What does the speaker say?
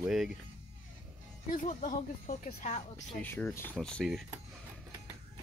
Wig. Here's what the Hocus Pocus hat looks like. T-shirts. Let's see.